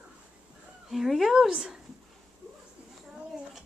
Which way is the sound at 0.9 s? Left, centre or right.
Centre.